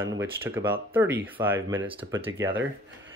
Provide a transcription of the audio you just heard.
Which took about 35 minutes to put together.